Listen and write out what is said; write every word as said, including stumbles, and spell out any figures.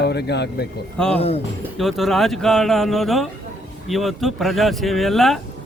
ಅವ್ರಿಗೆ ಆಗಬೇಕು. ಹಾಂ, ಇವತ್ತು ರಾಜಕಾರಣ ಅನ್ನೋದು ಇವತ್ತು ಪ್ರಜಾಸೇವೆ ಅಲ್ಲ.